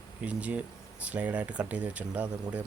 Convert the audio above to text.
ഇഞ്ചി സ്ലൈഡായിട്ട് കട്ട് ചെയ്ത് വെച്ചിട്ടുണ്ട്. അതും കൂടി.